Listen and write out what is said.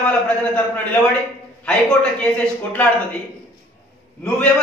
ప్రజల తరఫున నిలబడి హైకోర్టులో కేసేసి కొట్లాడుతుంది. నువ్వేమో.